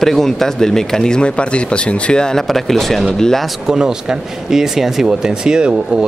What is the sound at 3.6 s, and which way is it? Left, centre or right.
Speech, centre.